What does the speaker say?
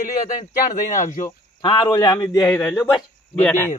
તમે ક્યાં જઈને આવશો? હારું લે, અમે બેહી રહેલો બસ બેઠા.